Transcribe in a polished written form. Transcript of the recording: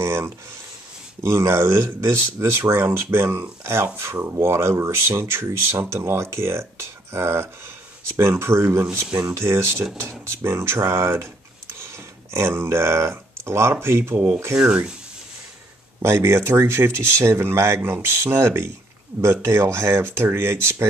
And you know, this round's been out for what, over a century, something like that. It's been proven, it's been tested, it's been tried. And a lot of people will carry maybe a 357 Magnum Snubby, but they'll have 38